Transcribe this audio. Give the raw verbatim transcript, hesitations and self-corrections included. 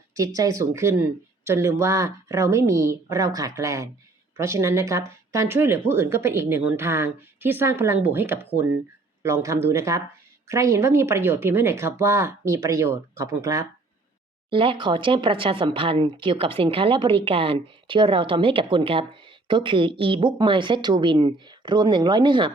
จิตใจสูงขึ้น จนลืมว่าเราไม่มีเราขาดแคลน เพราะฉะนั้นนะครับ การช่วยเหลือผู้อื่นก็เป็นอีกหนึ่งหนทางที่สร้างพลังบวกให้กับคุณ ลองทำดูนะครับ ใครเห็นว่ามีประโยชน์พิมพ์ให้หน่อยครับว่ามีประโยชน์ขอบคุณครับ และขอแจ้งประชาสัมพันธ์เกี่ยวกับสินค้าและบริการที่เราทำให้กับคุณครับ ก็คือ e-book Mindset to Win รวม ร้อย เนื้อหา